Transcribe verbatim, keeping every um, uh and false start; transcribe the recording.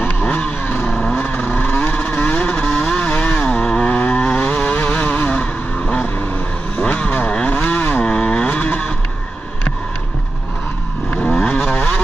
(no speech)